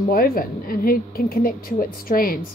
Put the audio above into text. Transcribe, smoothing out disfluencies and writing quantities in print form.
Woven and who can connect to its strands.